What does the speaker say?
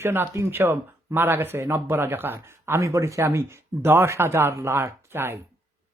না 300 মারা গেছে নব্য রাজাকার। আমি বলেছি আমি 10,000 লাশ চাই।